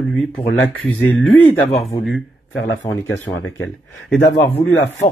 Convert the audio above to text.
Lui pour l'accuser, lui, d'avoir voulu faire la fornication avec elle et d'avoir voulu la forcer.